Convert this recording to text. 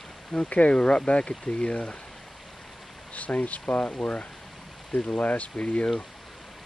Okay, we're right back at the same spot where I did the last video.